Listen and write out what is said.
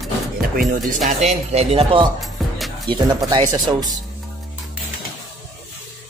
Yan na po yung noodles natin. Ready na po. Dito na po tayo sa sauce.